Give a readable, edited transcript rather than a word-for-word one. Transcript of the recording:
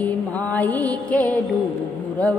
माई के डूबुरवा।